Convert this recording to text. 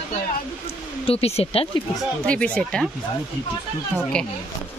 Two piece సెట్టా, three piece సెట్టా? Okay.